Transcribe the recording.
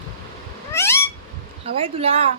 हवाय तुला?